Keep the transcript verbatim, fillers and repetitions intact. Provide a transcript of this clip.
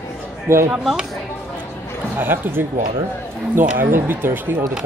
Well, At most? I have to drink water. No, I will be thirsty all the time.